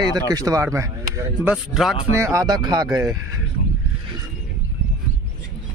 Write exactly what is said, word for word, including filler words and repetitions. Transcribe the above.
इधर किश्तवाड़ में, बस ड्रग्स ने आधा खा गए।